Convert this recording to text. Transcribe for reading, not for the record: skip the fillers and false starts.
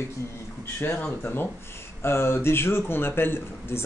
Qui coûtent cher, hein, notamment. Des jeux qu'on appelle des